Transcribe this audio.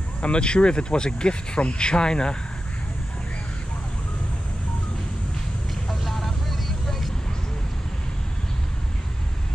I'm not sure if it was a gift from China.